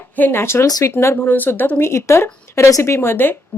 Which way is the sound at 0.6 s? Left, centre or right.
Left.